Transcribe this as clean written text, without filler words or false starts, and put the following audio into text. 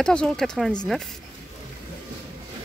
14,99 €.